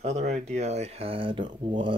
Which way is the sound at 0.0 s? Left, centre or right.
Right.